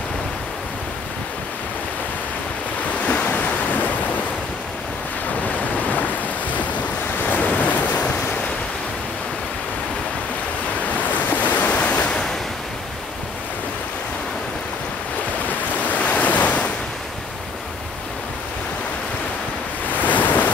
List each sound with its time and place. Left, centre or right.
2.9 s waves: left
5.4 s waves: left
7.2 s waves: left
7.9 s waves: left
11.4 s waves: left
15.9 s waves: left
20.0 s waves: left